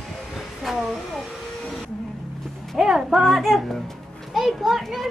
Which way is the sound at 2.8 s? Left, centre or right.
Centre.